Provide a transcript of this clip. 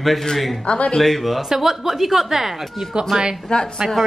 Measuring flavor. So what have you got there? You've got my